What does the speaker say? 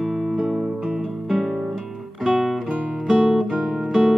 (no speech)